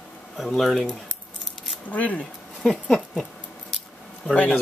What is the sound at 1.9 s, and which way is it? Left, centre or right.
Speech, left.